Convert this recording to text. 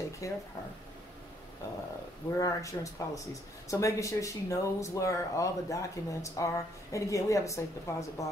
Take care of her. Where are our insurance policies? So making sure she knows where all the documents are. And again, we have a safe deposit box.